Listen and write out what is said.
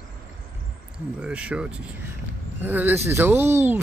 There's Shorty. This is old.